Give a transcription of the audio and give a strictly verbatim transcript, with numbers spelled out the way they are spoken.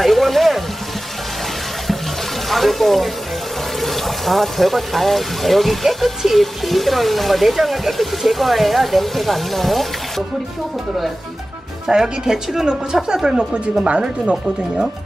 이거는 이거 아, 별거 다 해. 여기 깨끗이 피 들어있는 거 내장을 깨끗이 제거해야 냄새가 안 나요. 소리 키워서 들어야지. 자, 여기 대추도 넣고 찹쌀도 넣고 지금 마늘도 넣었거든요.